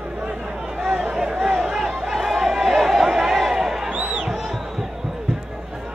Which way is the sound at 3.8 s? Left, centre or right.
Centre.